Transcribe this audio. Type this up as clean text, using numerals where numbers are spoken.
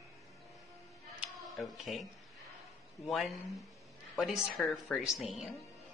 Okay. One, what is her first name?